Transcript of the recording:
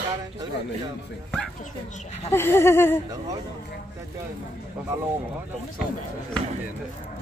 Ba lô mà.